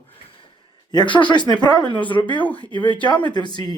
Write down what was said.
Якщо щось неправильно зробив і ви тямите в цій.